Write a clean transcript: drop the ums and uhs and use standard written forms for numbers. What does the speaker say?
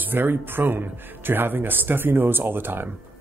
Very prone to having a stuffy nose all the time.